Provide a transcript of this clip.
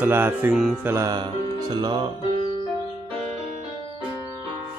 สลาซึงสลาสล้อ